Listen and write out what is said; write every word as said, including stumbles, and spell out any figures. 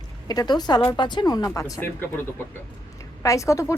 এটাতেও সালোয়ার পাচ্ছেন, ওড়না পাচ্ছেন। সেম কাপড়ের দোপাট্টা। প্রাইস কত?